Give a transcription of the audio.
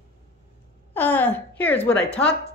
Here's what I talked